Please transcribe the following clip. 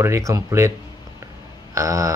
Already complete.